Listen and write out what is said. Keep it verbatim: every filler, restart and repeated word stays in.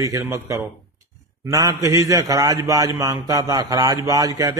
खिदमत करो। ना किसी से खराज बाज मांगता था। खराज बाज कहते।